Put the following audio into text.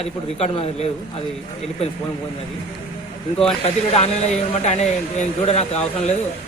అది ఇప్పుడు రికార్డు మీద లేదు, అది వెళ్ళిపోయింది, ఫోన్ పోయింది. అది ఇంకో ప్రతి కూడా ఆన్లైన్లో చేయమంటే ఆయన నేను చూడ నాకు అవసరం లేదు.